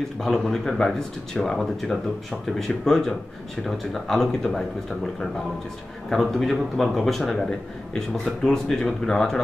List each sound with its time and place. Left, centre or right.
0.2 s a man's voice: centre
6.0 s a man's voice: centre